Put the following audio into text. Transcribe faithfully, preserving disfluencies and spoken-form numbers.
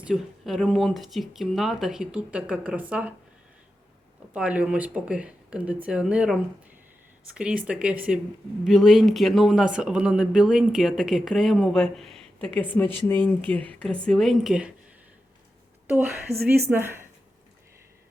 Ремонт в тих кімнатах, і тут така краса. Опалюємось поки кондиціонером. Скрізь таке всі біленьке. Ну, у нас воно не біленьке, а таке кремове, таке смачненьке, красивеньке. То, звісно,